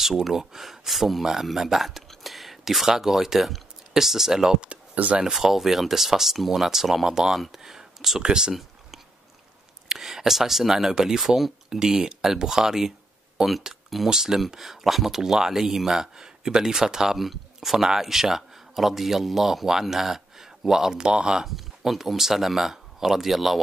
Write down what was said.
ورسوله ثم أما بعد. Die Frage heute: Ist es erlaubt, seine Frau während des Fastenmonats Ramadan zu küssen? Es heißt in einer Überlieferung, die Al-Bukhari und Muslim rahmatullah alayhima überliefert haben, von Aisha radiyallahu anha wa ardaha und Umm Salama radiyallahu.